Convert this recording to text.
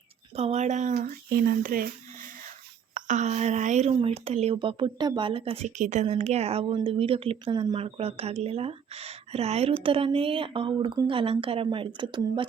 ಪವಾಡ ಏನಂದರೆ, ಆ ರಾಯರ ಮಠದಲ್ಲಿ ಒಬ್ಬ ಪುಟ್ಟ ಬಾಲಕ ಸಿಕ್ಕಿದ್ದ ನನಗೆ. ಆ ಒಂದು ವೀಡಿಯೋ ಕ್ಲಿಪ್ಪನ್ನ ನಾನು ಮಾಡ್ಕೊಳ್ಳೋಕ್ಕಾಗಲಿಲ್ಲ. ರಾಯರ ಥರನೇ ಆ ಹುಡ್ಗಂಗೆ ಅಲಂಕಾರ ಮಾಡಿದ್ರು ತುಂಬ.